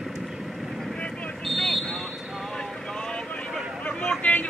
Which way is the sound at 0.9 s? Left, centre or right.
Left.